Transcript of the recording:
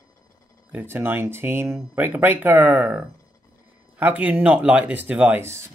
Go to 19. Breaker, breaker. How can you not like this device?